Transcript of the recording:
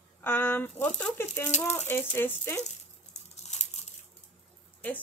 Otro que tengo es este. Es